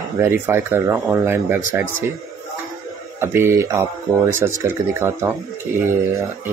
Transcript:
Verify कर रहा हूँ ऑनलाइन वेबसाइट से। अभी आपको रिसर्च करके दिखाता हूँ कि।